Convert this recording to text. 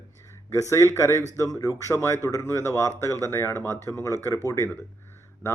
ഗസയിൽ കരയുദ്ധം രൂക്ഷമായി തുടരുന്നു എന്ന വാർത്തകൾ തന്നെയാണ് മാധ്യമങ്ങളൊക്കെ റിപ്പോർട്ട് ചെയ്യുന്നത്.